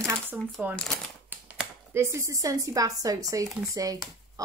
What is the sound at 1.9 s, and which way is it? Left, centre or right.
A woman's voice, right.